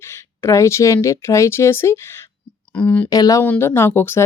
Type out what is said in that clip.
Try చేయండి. Try చేసి ఎలా ఉందో నాకు ఒకసారి.